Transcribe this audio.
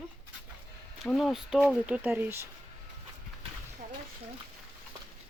Воно стол і тут ріж. Хорошо.